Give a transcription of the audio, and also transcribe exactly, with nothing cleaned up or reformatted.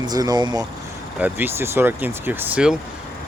Бензиновому, е, двісті сорок кінських сил.